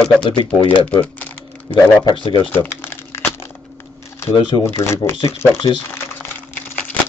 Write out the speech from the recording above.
Got the big boy yet, but we've got a lot of packs to go still. To those who are wondering, we brought 6 boxes.